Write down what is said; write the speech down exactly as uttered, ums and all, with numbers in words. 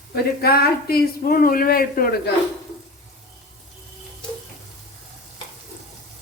ഒരു കാൽ ടീസ്പൂൺ ഉലുവ ഇട്ട് കൊടുക്കാം.